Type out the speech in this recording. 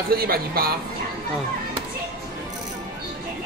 是108。嗯。